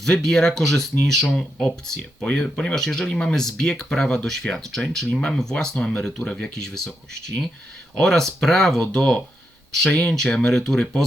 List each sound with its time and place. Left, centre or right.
0.0 s speech: centre
1.6 s speech: centre